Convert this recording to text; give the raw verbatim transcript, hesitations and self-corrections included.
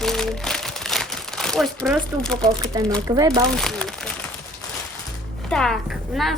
Ось просто упаковка там Milky Way Bouncy. Так, у нас.